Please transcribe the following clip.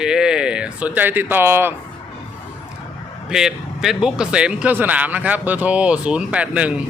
สนใจติดต่อ เพจ Facebook เกษมเครื่องสนามนะครับ เบอร์โทร 081